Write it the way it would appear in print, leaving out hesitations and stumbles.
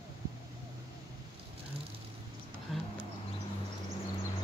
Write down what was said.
Up, up.